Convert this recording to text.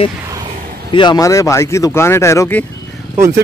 ये हमारे भाई की दुकान है टायरों की, तो उनसे।